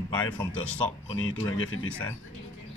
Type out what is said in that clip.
Buy from the shop only 2 ringgit 50 cent.